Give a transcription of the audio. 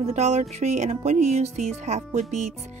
The Dollar Tree, and I'm going to use these half wood beads.